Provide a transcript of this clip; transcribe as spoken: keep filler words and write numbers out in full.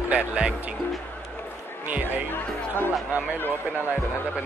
แดดแรงจริง นี่ไอ้ข้างหลังอะไม่รู้ว่าเป็นอะไรแต่น่าจะเป็น